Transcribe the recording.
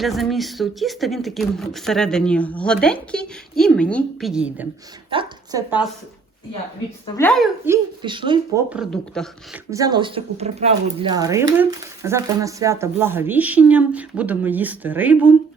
Для замісу тіста він такий всередині гладенький і мені підійде. Так, це таз я відставляю і пішли по продуктах. Взяла ось таку приправу для риби. Завтра на свято Благовіщення будемо їсти рибу.